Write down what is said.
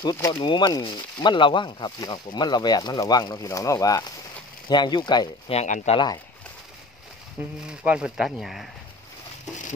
สุดเพราะหนูมันระวังครับพี่น้องผม มันระแวด มันระวังเนาะพี่น้องเนาะว่า แฮงอยู่ใกล้ แฮงอันตราย ก่อนเพิ่นตัดหญ้า